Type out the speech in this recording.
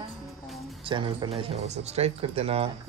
Channel पर नए channel को सब्सक्राइब कर देना।